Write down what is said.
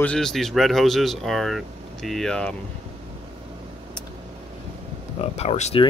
Hoses, these red hoses are the power steering.